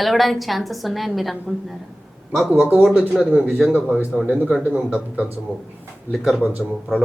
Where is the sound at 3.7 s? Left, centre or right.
Right.